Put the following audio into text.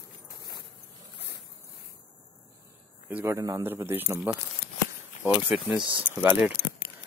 It's got an Andhra Pradesh number. All fitness valid.